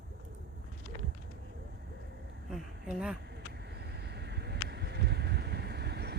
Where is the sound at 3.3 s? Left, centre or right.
Right.